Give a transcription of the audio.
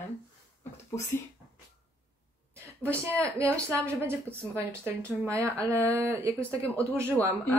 Octopussy. Właśnie ja myślałam, że będzie w podsumowaniu czytelniczym maja, ale jakoś tak ją odłożyłam.